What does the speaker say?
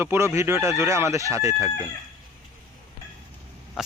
তো পুরো ভিডিওটা জুড়ে আমাদের সাথেই থাকবেন।